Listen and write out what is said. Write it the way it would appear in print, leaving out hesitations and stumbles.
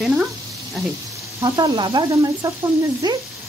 اهي. هطلع بعد ما يتصفى من الزيت.